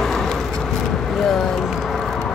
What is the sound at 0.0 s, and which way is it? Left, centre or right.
Vehicle, centre.